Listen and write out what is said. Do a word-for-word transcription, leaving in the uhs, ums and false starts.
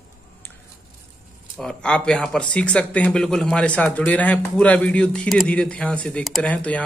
और आप यहाँ पर सीख सकते हैं, बिल्कुल हमारे साथ जुड़े रहें, पूरा वीडियो धीरे धीरे ध्यान से देखते रहें। तो यहाँ।